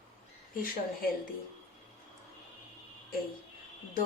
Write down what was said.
ভীষণ হেলদি। এই।